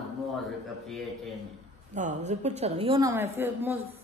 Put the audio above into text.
Muzică, prieteni. Da, zic, ce eu n-am mai fost.